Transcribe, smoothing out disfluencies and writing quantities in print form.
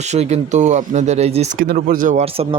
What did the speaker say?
অবশ্যই কিন্তু আপনাদের এই যে স্ক্রিনের উপর যে হোয়াটসঅ্যাপ।